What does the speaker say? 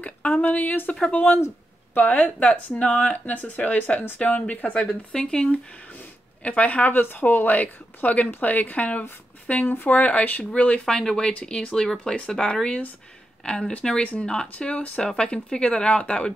I'm going to use the purple ones, but that's not necessarily set in stone because I've been thinking if I have this whole like plug and play kind of thing for it, I should really find a way to easily replace the batteries, and there's no reason not to. So if I can figure that out, that would